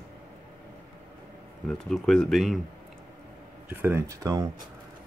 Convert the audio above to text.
Entendeu? Tudo coisa bem diferente. Então,